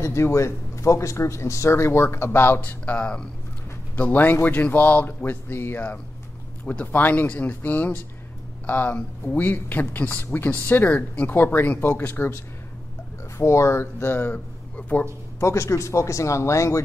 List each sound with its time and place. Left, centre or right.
0.0 s speech: left
2.8 s speech: centre
3.9 s speech: left
13.4 s speech: left
14.3 s a man's voice: left
15.4 s speech: left